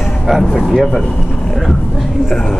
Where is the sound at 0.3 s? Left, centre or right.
Centre.